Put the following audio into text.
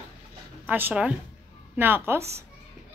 10 ناقص.